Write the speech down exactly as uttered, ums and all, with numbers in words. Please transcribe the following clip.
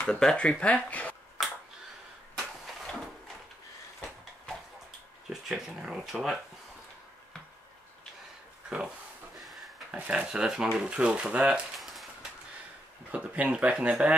The battery pack. Just checking they're all tight. Cool. Okay, so that's my little tool for that. Put the pins back in their bag.